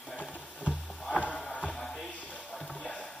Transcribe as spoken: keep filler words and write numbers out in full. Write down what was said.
I remember when I did my face, just like, yes.